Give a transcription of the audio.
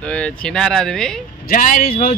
तो ये छिनार आदमी। जाए रिस।